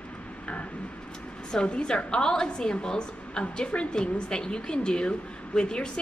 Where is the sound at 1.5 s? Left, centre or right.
Left.